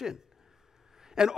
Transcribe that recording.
And